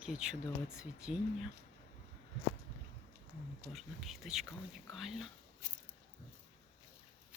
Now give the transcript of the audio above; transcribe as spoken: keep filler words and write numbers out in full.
Таке чудове цвітіння. Кожна квіточка унікальна.